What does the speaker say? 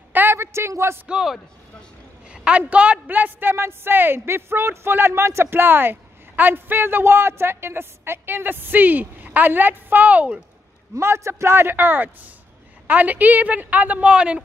Everything was good. And God blessed them and saying, be fruitful and multiply, and fill the water in the sea, and let fowl multiply the earth. And the evening and the morning.